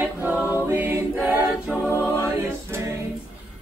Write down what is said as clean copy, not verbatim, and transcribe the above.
Echoing their joyous strains.